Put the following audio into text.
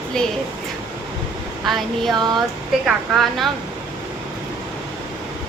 आणि ते काका ना.